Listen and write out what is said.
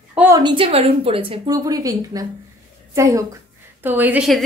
ও নিচে মেরুন পড়েছে, পুরোপুরি পিঙ্ক না। যাই হোক, তো এই যে সেজে।